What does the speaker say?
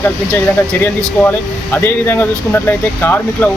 కల్పించే విధంగా చర్యలు తీసుకోవాలి. అదేవిధంగా చూసుకున్నట్లయితే కార్మికుల